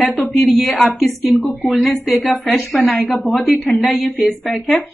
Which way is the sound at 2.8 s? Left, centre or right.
Left.